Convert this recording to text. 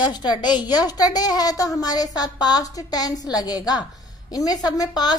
Yesterday, yesterday है तो हमारे साथ पास्ट टेंस लगेगा, इनमें सब में पास्ट।